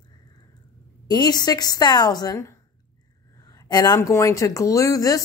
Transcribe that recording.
E6000, and I'm going to glue this